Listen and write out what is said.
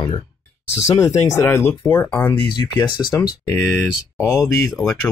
So some of the things that I look for on these UPS systems is all these